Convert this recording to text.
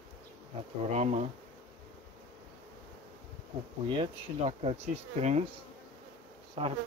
Iată o ramă cu puiet și dacă ții strâns, s-ar